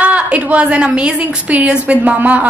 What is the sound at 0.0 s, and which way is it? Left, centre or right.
A woman's voice, centre.